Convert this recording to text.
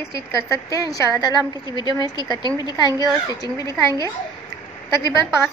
Stitch कर सकते हैं। इंशाअल्लाह ताला हम किसी वीडियो में इसकी कटिंग भी दिखाएंगे और स्टिचिंग भी दिखाएंगे। तकरीबन 5।